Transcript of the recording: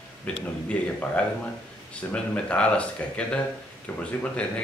Με την Ολυμπία για παράδειγμα, συνδεμένο με τα άλλα αστικά κέντρα και οπωσδήποτε.